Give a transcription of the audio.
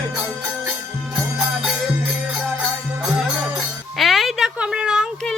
এই দেখো আমরা রং।